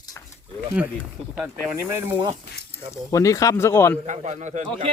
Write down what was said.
หรือว่าสวัสดีทุกท่านแต่วันนี้ไม่ได้มูเนาะ วันนี้ค่ำซะก่อน ข้ามก่อนมาเทิน โอเค